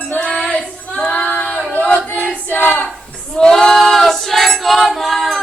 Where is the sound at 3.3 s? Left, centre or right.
Centre.